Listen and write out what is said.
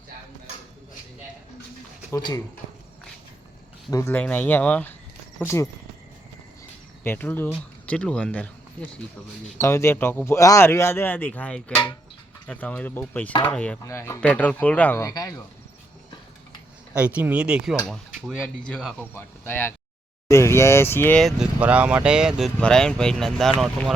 શું થયું? દૂધ લઈને આવીએ હવે. શું થયું? પેટ્રોલ જુઓ કેટલું અંદર. તમે ત્યાં ટોકું, હા, અરે આ દેખાય કઈ. તમે તો બહુ પૈસા રહ્યા, પેટ્રોલ ફૂલ રાખો. અહીંથી મેં દેખ્યું આમાં. ડેરી આવ્યા છીએ દૂધ ભરાવા માટે. દૂધ ભરાઈને પછી નંદાનો ઓટો.